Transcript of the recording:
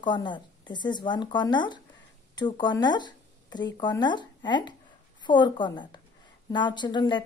Corner. This is one corner, two corner, three corner and four corner. Now children, let